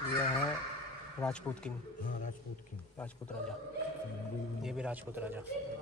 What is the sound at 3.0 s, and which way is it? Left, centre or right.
Speech, centre.